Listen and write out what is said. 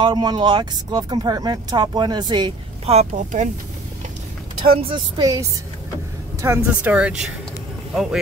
Bottom one locks, glove compartment, top one is a pop open. Tons of space, tons of storage. Oh wait.